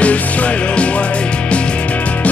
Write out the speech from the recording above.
Straight away.